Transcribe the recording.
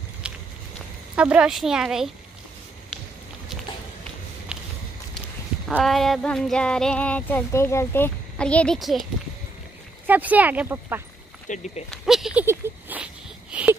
अब रोशनी आ गई और अब हम जा रहे हैं चलते चलते। और ये देखिए सबसे आगे पप्पा चड्डी पे।